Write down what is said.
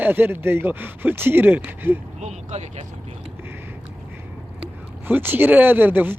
해야 되는데 이거 훌치기를 뭐 못 가게 계속 뛰어. 훌치기를 해야 되는데.